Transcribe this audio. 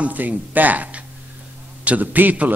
Something back to the people.